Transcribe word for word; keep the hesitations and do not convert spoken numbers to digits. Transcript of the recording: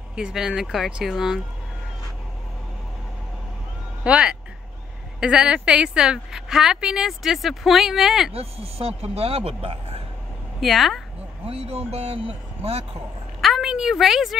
He's been in the car too long. What? Is that a face of happiness, disappointment? This is something that I would buy. Yeah? What are you doing buying my car? I mean, you raised